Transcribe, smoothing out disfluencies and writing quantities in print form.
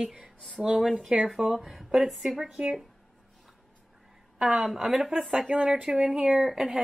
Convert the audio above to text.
Slow and careful, but it's super cute. I'm going to put a succulent or two in here and